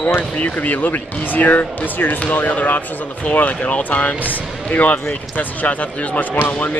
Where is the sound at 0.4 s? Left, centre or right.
Left.